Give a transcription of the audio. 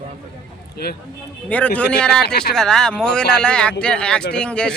మీరు junior artist కదా, మూవీలలో acting చేసి.